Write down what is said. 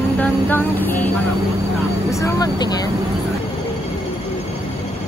Don Donki. Gusto mo magtingin?